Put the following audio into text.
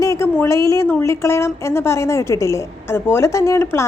ഇതിനെയൊക്കെ മുളയിലേ നുള്ളിക്കളയണം എന്ന് പറയുന്ന കേട്ടിട്ടില്ലേ, അതുപോലെ തന്നെയാണ്.